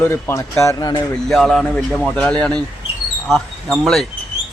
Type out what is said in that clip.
ഒരു പണക്കാരനാണ്, വലിയ ആളാണ്, വലിയ മുതലാളിയാണ്. നമ്മളെ.